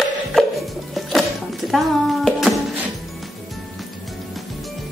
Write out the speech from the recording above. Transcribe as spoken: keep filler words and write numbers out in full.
Ta-da!